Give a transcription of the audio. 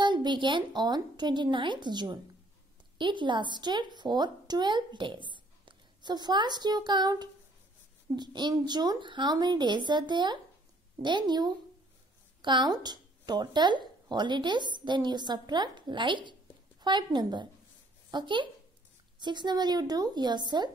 Began on 29th June. It lasted for 12 days. So first you count in June how many days are there. Then you count total holidays. Then you subtract like 5 number. Okay. 6 number you do yourself.